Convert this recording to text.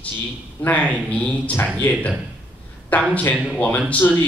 及奈米产业等。当前我们致力。